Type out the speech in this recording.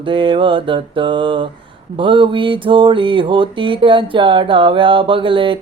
देव दत्त. भगवी झोळी होती त्यांच्या डाव्या बगलेत.